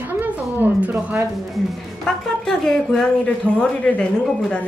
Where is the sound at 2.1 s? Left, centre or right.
Centre.